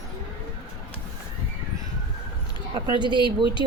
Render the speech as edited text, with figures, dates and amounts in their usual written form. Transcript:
আপনারা যদি এই বইটি